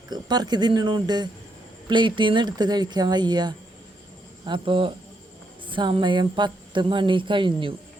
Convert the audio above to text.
പറക്കി തിന്നണുണ്ട്, പ്ലേറ്റിൽ നിന്ന് എടുത്ത് കഴിക്കാൻ വയ്യ. അപ്പോൾ സമയം 10 മണി കഴിഞ്ഞു.